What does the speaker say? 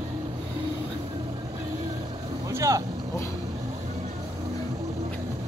Hoca.